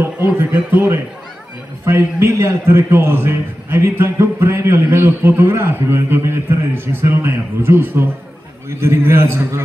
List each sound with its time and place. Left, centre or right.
0.0 s a man's voice: right